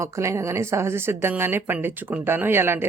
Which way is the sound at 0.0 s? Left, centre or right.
Right.